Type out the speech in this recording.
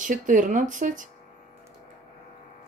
14.